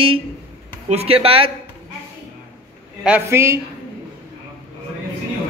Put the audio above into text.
उसके बाद Fe।